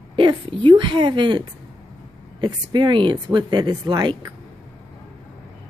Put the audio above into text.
If you haven't experienced what that is like,